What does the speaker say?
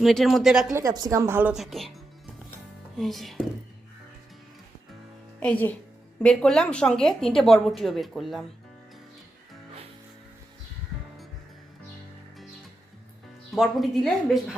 নেটের মধ্যে রাখলে ক্যাপসিকাম ভালো থাকে। এই যে বের করলাম, সঙ্গে তিনটে বরবটিও বের করলাম। বরবটি দিলে বেশ।